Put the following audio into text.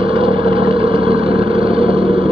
(no speech)